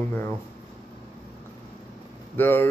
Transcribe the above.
Now. The